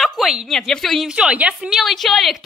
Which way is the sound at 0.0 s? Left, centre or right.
Centre.